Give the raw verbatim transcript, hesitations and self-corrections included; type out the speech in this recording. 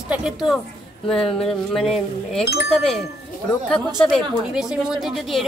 তাকে তো মানে এ করতে হবে, রক্ষা করতে হবে। পরিবেশের মধ্যে যদি।